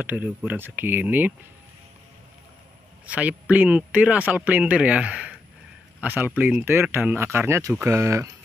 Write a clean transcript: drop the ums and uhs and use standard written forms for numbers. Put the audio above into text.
Dari ukuran segini saya pelintir, asal pelintir ya, asal pelintir, dan akarnya juga.